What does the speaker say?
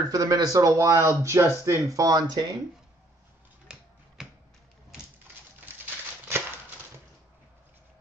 For the Minnesota Wild, Justin Fontaine.